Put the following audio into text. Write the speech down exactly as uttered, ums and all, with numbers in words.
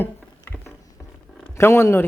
병원놀이.